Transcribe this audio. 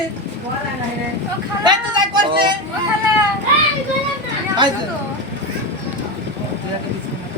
এই তুই যাই করিস নে। আইছে।